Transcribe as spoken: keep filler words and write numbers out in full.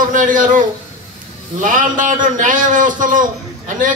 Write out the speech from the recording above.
నాయుడు గారు law and order న్యాయ వ్యవస్థలో అనేక.